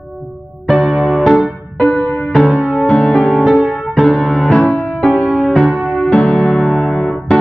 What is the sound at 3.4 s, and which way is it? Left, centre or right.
Music, centre.